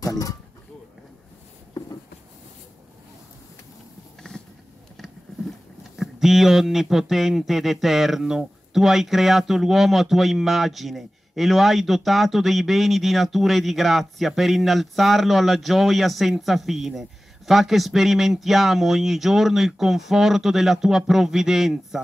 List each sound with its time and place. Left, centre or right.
0.0 s speech: left
5.9 s speech: centre